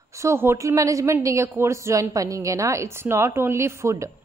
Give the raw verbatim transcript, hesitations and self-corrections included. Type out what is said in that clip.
So hotel management நீங்கள் course join பண்ணீங்கன்னா, it's not only food.